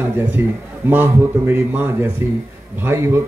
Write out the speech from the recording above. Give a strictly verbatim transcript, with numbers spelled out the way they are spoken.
जैसी, माँ हो तो मेरी माँ जैसी, भाई हो।